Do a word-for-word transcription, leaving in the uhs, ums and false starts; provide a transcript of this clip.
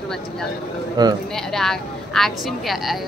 പറ്റില്ല, പിന്നെ ഒരു ആക്ഷൻ.